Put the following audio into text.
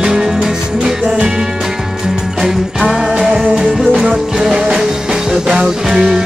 You miss me then, and I will not care about you.